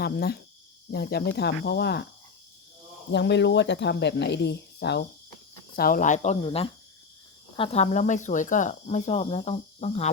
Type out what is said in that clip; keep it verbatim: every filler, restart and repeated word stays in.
ำนะ ยังจะไม่ทำเพราะว่า ยังไม่รู้ว่าจะทำแบบไหนดี เสา เสาหลายต้นอยู่นะ ถ้าทำแล้วไม่สวยก็ไม่ชอบนะ ต้องต้องหา